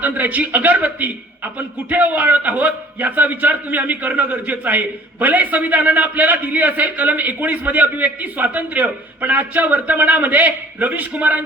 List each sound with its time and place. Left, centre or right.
0.0 s a man's voice: right